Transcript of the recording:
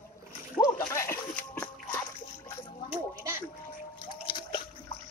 Capek.